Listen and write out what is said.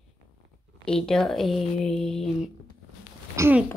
Et là,